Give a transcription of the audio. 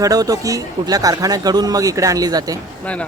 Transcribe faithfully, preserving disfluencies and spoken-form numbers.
घडवतो की कुठल्या कारखान्यात घडून मग इकडे आणली जाते? नाही ना.